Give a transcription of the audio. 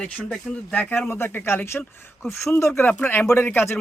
কালেকশনটা কিন্তু দেখার মতো একটা কালেকশন, খুব সুন্দর করে আপনার এমব্রয়ডারি কাজের।